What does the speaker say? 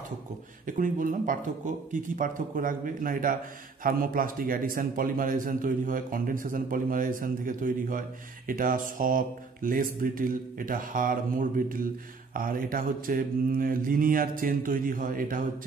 পার্থক্য এখনই বললাম, পার্থক্য কি কি পার্থক্য রাখবে না, এটা thermoplastic addition polymerisation তৈরি হয়, কন্ডেনসেশন পলিমারাইজেশন থেকে তৈরি হয়, এটা soft less brittle, এটা হার্ড মোর ব্রিটিল, আর এটা হচ্ছে লিনিয়ার চেন তৈরি হয়, এটা হচ্ছে।